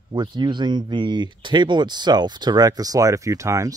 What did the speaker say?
with using the table itself to rack the slide a few times.